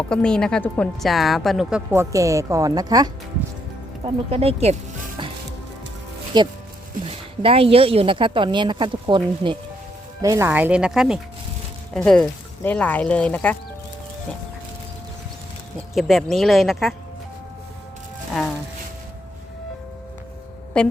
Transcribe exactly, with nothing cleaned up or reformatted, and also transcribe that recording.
ก็มีนะคะ ทุกคนจ๋าป้านุชก็กลัวแก่ก่อนนะคะ ป้านุชก็ได้เก็บ เก็บ ได้เยอะอยู่นะคะ ตอนนี้นะคะ ทุกคนเนี่ย ได้หลายเลยนะคะนี่ เออได้หลายเลยนะคะ เนี่ย เนี่ยเก็บแบบนี้เลยนะคะ อ่า